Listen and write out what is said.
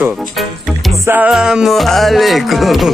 Саламу алейкум.